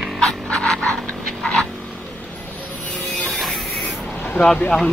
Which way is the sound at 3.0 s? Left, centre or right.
Centre.